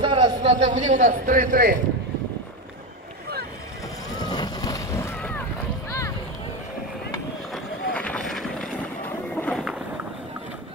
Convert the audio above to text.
Зараз на таблі у нас 3-3.